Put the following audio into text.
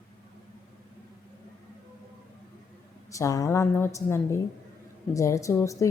చాలా అందం వచ్చిందండి. జడ చూస్తూ.